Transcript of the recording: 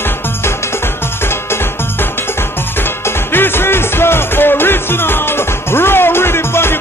This is the original raw rhythm.